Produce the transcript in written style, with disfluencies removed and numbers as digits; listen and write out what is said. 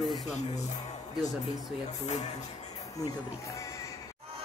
Amor. Deus abençoe a todos. Muito obrigada.